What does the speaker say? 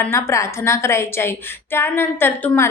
प्रार्थना करायची आहे. त्यानंतर तुम्हाला.